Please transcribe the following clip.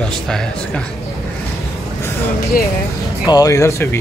रास्ता है इसका, ये है। और इधर से भी।